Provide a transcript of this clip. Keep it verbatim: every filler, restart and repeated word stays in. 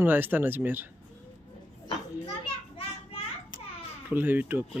Rajasthan Ajmer, full heavy top.